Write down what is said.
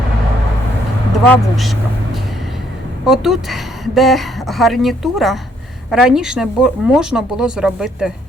Два вушка. Отут, де гарнітура, раніше можна було зробити.